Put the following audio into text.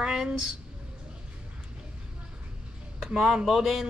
Friends. Come on, load in.